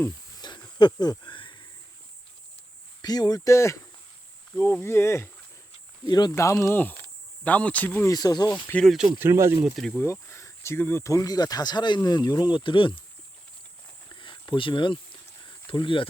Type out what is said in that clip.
비 올 때 요 위에 이런 나무 지붕이 있어서 비를 좀 덜 맞은 것들이고요. 지금 요 돌기가 다 살아있는 요런 것들은 보시면 돌기가.